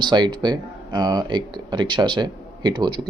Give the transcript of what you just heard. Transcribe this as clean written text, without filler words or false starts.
Side पे एक rickshaw से हिट हो चुकी।